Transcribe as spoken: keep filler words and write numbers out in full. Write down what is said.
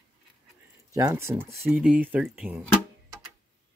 Johnson C D thirteen.